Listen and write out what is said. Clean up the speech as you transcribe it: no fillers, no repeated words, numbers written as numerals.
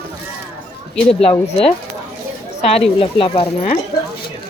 இது blouse. Sorry உள்ள ஃபுல்லாக பாருங்கள்.